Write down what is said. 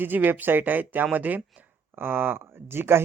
जी website आहे त्यामध्ये जी काही.